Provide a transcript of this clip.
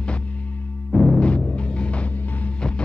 (no speech)